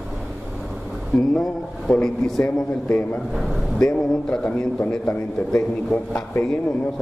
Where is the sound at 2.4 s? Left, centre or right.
Left.